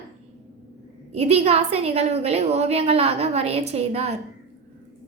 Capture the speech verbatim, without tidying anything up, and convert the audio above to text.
இதிகாச நிகழ்வுகளை ஓவியங்களாக வரையச் செய்தார்.